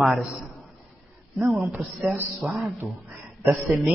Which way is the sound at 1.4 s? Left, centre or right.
Centre.